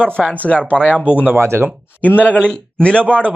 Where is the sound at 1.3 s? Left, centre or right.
Right.